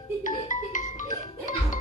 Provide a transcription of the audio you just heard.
(no speech)